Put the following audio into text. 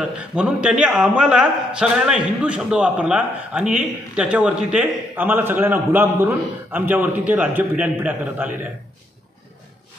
म्हणून त्यांनी आम्हाला सगळ्यांना हिंदू शब्द वापरला आणि त्याच्यावरती ते आम्हाला सगळ्यांना गुलाम करून आमच्यावरती ते राज्य पिढ्यानपिढ्या करत आलेले आहे.